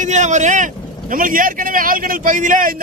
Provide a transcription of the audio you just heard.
வரும். நம்மளுக்கு ஏற்கனவே ஆழ்கடல் பகுதியில இந்த